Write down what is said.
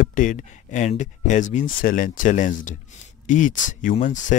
Adapted and has been challenged. Each human cell.